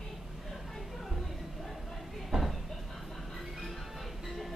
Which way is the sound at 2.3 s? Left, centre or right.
Right.